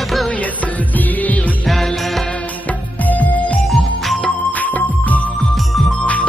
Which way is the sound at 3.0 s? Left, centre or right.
Left.